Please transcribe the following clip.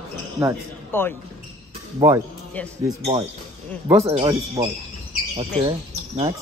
Next. Boy. Boy. Yes. This boy. Both are his boy. Okay. Next.